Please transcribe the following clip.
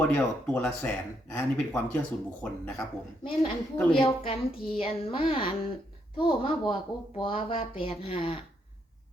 เดียวตัวละแสนนะฮะนี่เป็นความเชื่อส่วนบุคคลนะครับผม แม่นอันผู้ ก็เลย เดียวกันที่อันมาอันโทรมาบอกโอปอว่า85